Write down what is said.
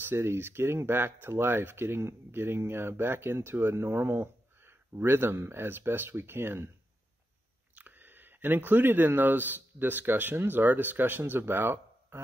Cities, getting back to life, getting back into a normal rhythm as best we can. And included in those discussions are discussions about